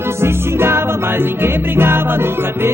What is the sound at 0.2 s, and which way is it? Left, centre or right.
Music, right.